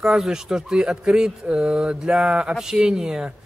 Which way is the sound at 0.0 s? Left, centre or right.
Centre.